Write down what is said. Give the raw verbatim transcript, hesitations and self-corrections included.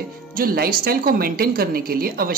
जो लाइफस्टाइल को मेंटेन करने के लिए आवश्यक।